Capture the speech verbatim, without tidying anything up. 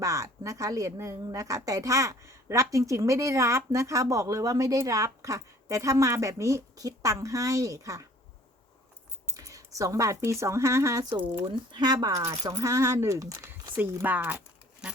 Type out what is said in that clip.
บาทนะคะเหรียญหนึ่งนะคะ แต่ถ้ารับจริงๆไม่ได้รับนะคะ บอกเลยว่าไม่ได้รับค่ะ แต่ถ้ามาแบบนี้คิดตังค์ให้ค่ะ สองบาทปี สองห้าห้าศูนย์ ห้า บาท สองห้าห้าหนึ่ง สี่ บาทนะ